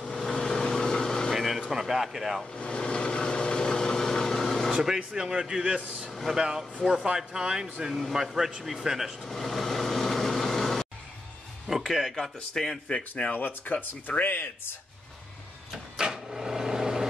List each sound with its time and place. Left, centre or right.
0.1 s vehicle: centre
1.3 s a sound: centre
1.7 s a man's voice: centre
2.5 s vehicle: left; by 4.7 s centre
4.7 s speech: centre
9.2 s vehicle: centre
11.9 s speech: centre
13.4 s speech: left
14.3 s speech: left
16.0 s microwave oven: centre